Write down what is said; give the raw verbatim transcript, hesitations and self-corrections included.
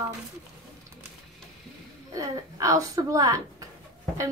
Um, and then Aleister Black.